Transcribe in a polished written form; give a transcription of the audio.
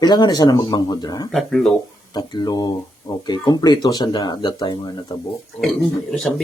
Pila ngani sanda magmanghod ra? Tatlo. Tatlo. Okay. Kompleto sanda at that time nga natabo? Sambi.